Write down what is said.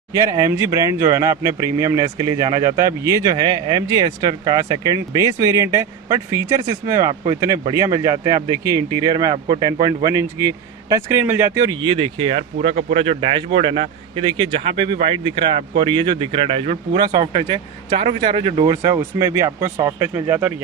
यार MG brand जो है ना अपने प्रीमियमनेस के लिए जाना जाता है। अब ये जो है MG Astor का second base variant है, बट फीचर्स इसमें आपको इतने बढ़िया मिल जाते हैं। आप देखिए इंटीरियर में आपको 10.1 इंच की टच स्क्रीन मिल जाती है। और ये देखिए यार पूरा का पूरा जो डैशबोर्ड है ना, ये देखिए जहाँ पे भी वाइट दिख रहा है आपको, और ये जो दिख रहा है डैशबोर्ड पूरा सॉफ्ट टच है। चारों के चारों जो डोर्स है उसमें भी आपको सॉफ्ट टच मिल जाता है। और